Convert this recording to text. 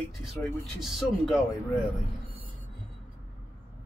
83, which is some going really.